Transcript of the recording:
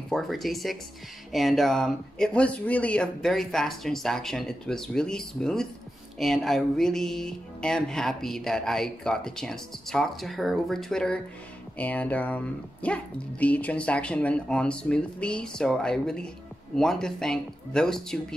4426, and it was really a very fast transaction. It was really smooth, and I really am happy that I got the chance to talk to her over Twitter. And yeah, the transaction went on smoothly. So I really want to thank those two people.